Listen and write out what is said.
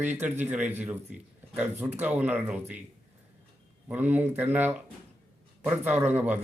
इकडची करायची नव्हती, कारण सुटका होणार नव्हती. म्हणून मग त्यांना परत औरंगाबाद.